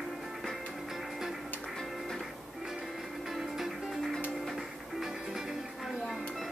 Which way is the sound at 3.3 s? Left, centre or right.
Centre.